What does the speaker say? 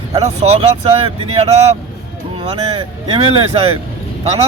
একটা সওগাত সাহেব, তিনি একটা মানে এমএলএ সাহেব, তারা।